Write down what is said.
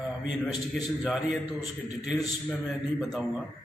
अभी इन्वेस्टिगेशन जारी है तो उसके डिटेल्स में मैं नहीं बताऊंगा।